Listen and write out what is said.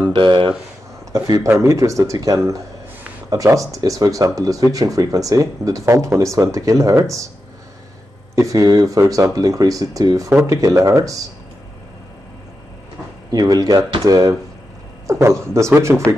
And a few parameters that you can adjust is, for example, the switching frequency. The default one is 20 kilohertz. If you, for example, increase it to 40 kilohertz, you will get, well, the switching frequency.